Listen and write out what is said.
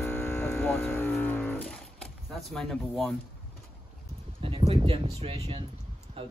of water. So that's my number one. And a quick demonstration how